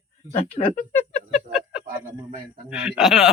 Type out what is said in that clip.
Tatlo. Para mamayang tanghali. Ano?